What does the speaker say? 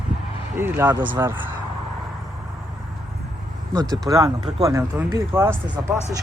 І ляда зверху. Ну, типу, реально прикольний автомобіль, класний, запасочка.